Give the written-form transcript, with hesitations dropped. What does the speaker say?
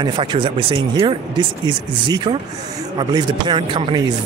Manufacturer that we're seeing here. This is Zeekr. I believe the parent company is